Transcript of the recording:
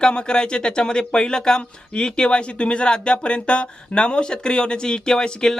कामं करायचे. त्याच्यामध्ये पहिलं काम eKYC. तुम्ही जर अद्यापर्यंत नमो शेतकरी योजनेची eKYC केली.